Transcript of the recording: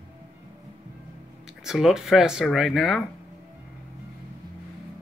It's a lot faster right now.